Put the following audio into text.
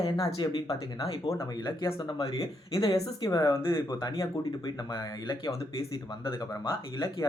என்னாச்சு அப்படின்னு பார்த்தீங்கன்னா, இப்போ நம்ம இலக்கியா சொன்ன மாதிரியே இந்த எஸ்எஸ்கேவ வந்து இப்போ தனியா கூட்டிட்டு போயிட்டு நம்ம இலக்கியா வந்து பேசிட்டு வந்ததுக்கு அப்புறமா, இலக்கியா